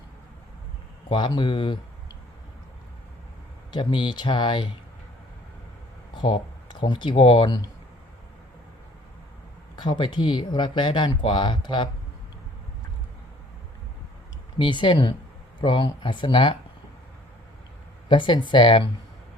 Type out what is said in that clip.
ขวามือ จะมีชาย ขอบของจีวร เข้าไปที่รักแร้ด้านขวาครับ มีเส้นรองอาสนะ และเส้นแซม